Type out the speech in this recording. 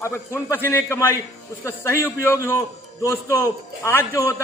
आपके खून पसीने की कमाई, उसका सही उपयोग हो। दोस्तों आज जो होता।